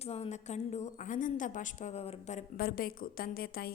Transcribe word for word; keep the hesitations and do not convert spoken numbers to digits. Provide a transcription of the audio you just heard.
ಕಂಡು ಆನಂದ ಬಾಷ್ಪ ಬರಬೇಕು ತಂದೆ ತಾಯಿ.